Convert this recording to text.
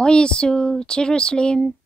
Bawi Jesuh Jerusalem.